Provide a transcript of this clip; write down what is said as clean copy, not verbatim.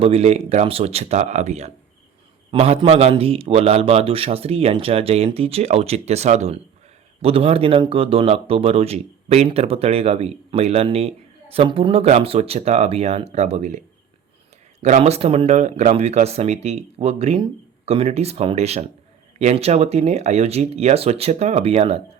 राबविले ग्रामस्वच्छता अभियान. महात्मा गांधी व लालबहादूर शास्त्री यांच्या जयंतीचे औचित्य साधून बुधवार दिनांक 2 ऑक्टोबर रोजी पेण तर्फतळे गावी महिलांनी संपूर्ण ग्रामस्वच्छता अभियान राबविले. ग्रामस्थ मंडळ, ग्रामविकास समिती व green communities foundation यांच्या वतीने आयोजित या स्वच्छता अभियानात.